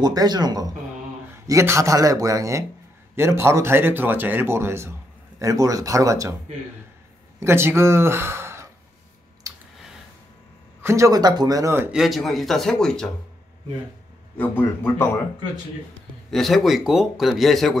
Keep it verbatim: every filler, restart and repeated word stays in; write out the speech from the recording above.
이거 빼주는 거. 아, 이게 다 달라요, 모양이. 얘는 바로 다이렉트로 갔죠. 엘보로 해서. 엘보로 해서 바로 갔죠. 예. 그러니까 지금 흔적을 딱 보면은 얘 지금 일단 새고 있죠. 예. 이 물, 물방울. 그렇지. 얘 새고 있고, 그 다음 얘 새고.